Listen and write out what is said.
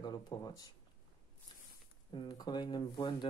Galopować. Kolejnym błędem